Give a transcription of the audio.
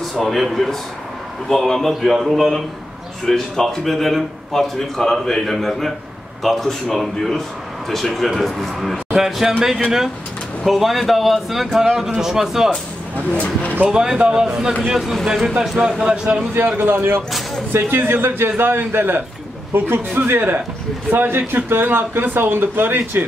Sağlayabiliriz. Bu bağlamda duyarlı olalım, süreci takip edelim, partinin karar ve eylemlerine katkı sunalım diyoruz. Teşekkür ederiz bizi dinlediğiniz. Perşembe günü Kobani davasının karar duruşması var. Kobani davasında biliyorsunuz Demirtaş ve arkadaşlarımız yargılanıyor. 8 yıldır cezaevindeler. Hukuksuz yere. Sadece Kürtlerin hakkını savundukları için.